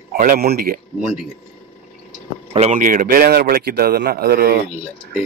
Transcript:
ಹೊಳೆ ಮುಂಡಿಗೆ. ಮುಂಡಿಗೆ. ಹೊಳೆ ಮುಂಡಿಗೆ ಗಿಡ. ಬೇರೆ ಏನಾದ್ರು ಬಳಕಿದ್ದ ಅದನ್ನ ಅದರ? ಇಲ್ಲ.